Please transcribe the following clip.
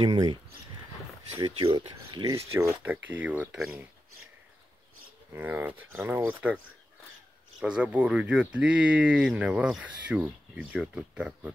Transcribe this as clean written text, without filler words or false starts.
Зимы цветет. Листья вот такие вот они. Вот. Она вот так по забору идет длинно, вовсю идет вот так вот.